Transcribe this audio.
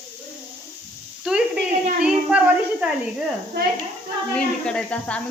तू इकडे, ती परवा दिवशीच आली ग. मेहंदी काढायचं असं आम्ही.